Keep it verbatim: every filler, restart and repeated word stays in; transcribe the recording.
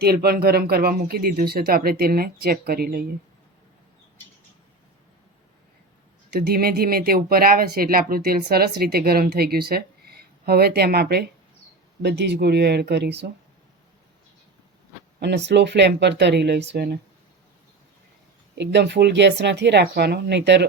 તેલ પણ ગરમ કરવા મૂકી દીધું છે, તો આપણે તેલને ચેક કરી લઈએ. તો ધીમે ધીમે તે ઉપર આવે છે, એટલે આપણું તેલ સરસ રીતે ગરમ થઈ ગયું છે. હવે તેમાં આપણે બધી જ ગોળીઓ એડ કરીશું અને સ્લો ફ્લેમ પર તરી લઈશું એને. એકદમ ફૂલ ગેસ નથી રાખવાનો, નહીંતર.